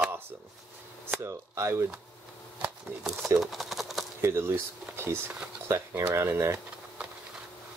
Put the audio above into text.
Awesome. So I would, you can still hear the loose piece clacking around in there.